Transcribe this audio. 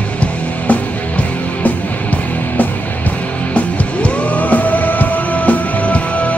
(no speech)